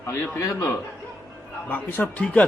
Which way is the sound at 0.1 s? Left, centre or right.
Left.